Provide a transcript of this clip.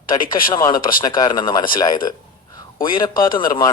തടിക്കഷണമാണ് പ്രശ്നക്കാരനെന്ന് മനസ്സിലായത്. ഉയരപ്പാത നിർമ്മാണ.